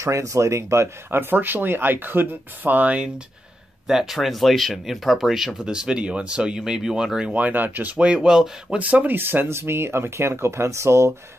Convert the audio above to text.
Translating, but unfortunately I couldn't find that translation in preparation for this video, and so you may be wondering, why not just wait? Well, when somebody sends me a mechanical pencil,